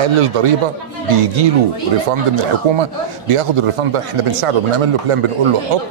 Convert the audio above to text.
قلل ضريبة، بيجي له refund من الحكومة، بياخد ال refund ده. إحنا بنساعده، بنعمل له plan، بنقول له حط.